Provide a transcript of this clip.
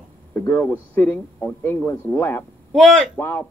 The girl was sitting on England's lap. What? While